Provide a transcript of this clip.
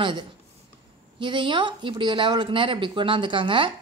இதையும் இப்படி லெவலுக்கு நேரம் இப்படி கொண்டாந்துக்காங்க.